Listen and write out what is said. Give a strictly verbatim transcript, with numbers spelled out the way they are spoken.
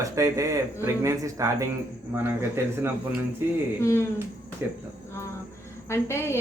First అయితే pregnancy starting మనకు తెలిసినప్పటి నుంచి చెప్తాం. ఆ, అంటే.